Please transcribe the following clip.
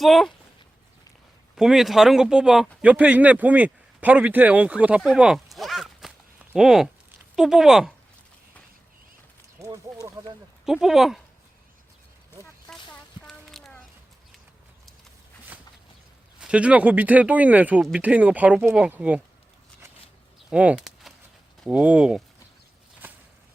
어? 봄이 다른 거 뽑아. 옆에 있네, 봄이. 바로 밑에. 어, 그거 다 뽑아. 어, 또 뽑아. 공원 뽑으러 가자 이제. 또 뽑아. 아빠 잠깐만. 재준아, 그 밑에 또 있네. 저 밑에 있는 거 바로 뽑아, 그거. 어. 오.